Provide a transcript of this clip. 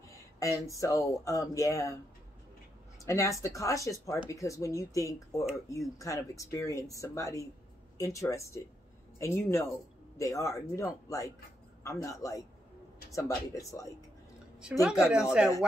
And so, yeah. And that's the cautious part, because when you think or you kind of experience somebody interested and you know they are, you don't like, I'm not like somebody that's like, think I'm all that.